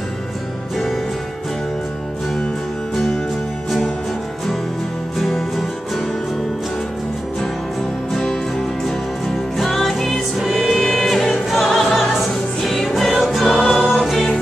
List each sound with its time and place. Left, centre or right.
5.2 s music: centre
8.1 s music: centre
13.6 s choir: centre
14.1 s music: centre